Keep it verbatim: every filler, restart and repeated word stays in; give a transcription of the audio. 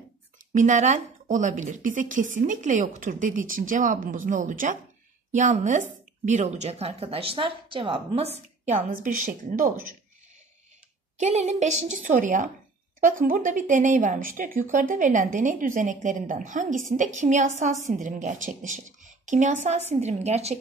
Mineral olabilir. Bize kesinlikle yoktur dediği için cevabımız ne olacak? Yalnız bir olacak arkadaşlar. Cevabımız yalnız bir şeklinde olur. Gelelim beşinci soruya. Bakın burada bir deney vermiş. Diyor ki yukarıda verilen deney düzeneklerinden hangisinde kimyasal sindirim gerçekleşir? Kimyasal sindirimin gerçekleşmesi